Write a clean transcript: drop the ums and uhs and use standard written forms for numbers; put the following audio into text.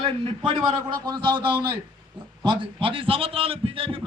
ఇప్పటి వరకు కూడా కొనసాగుతూ ఉన్నాయి. 10 సంవత్సరాలు బీజేపీ.